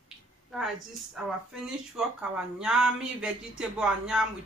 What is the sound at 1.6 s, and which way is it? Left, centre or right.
Speech, centre.